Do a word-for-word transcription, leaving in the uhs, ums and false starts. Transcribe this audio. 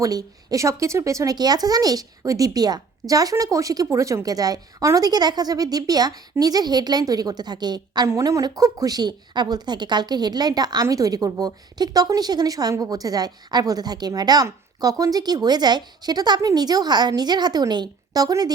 বলি, এসব কিছুর পেছনে কে আছে জানিস? ওই দিব্যা। যা শুনে কৌশিকী পুরো চমকে যায়। অন্যদিকে দেখা যাবে দিব্যা নিজের হেডলাইন তৈরি করতে থাকে আর মনে মনে খুব খুশি আর বলতে থাকে, কালকে হেডলাইনটা আমি তৈরি করব। ঠিক তখনই সেখানে স্বয়ম্ভু পৌঁছে যায় আর বলতে থাকে, ম্যাডাম, কখন যে কি হয়ে যায় সেটা তো আপনি নিজেও নিজের হাতেও নেই। তখনই।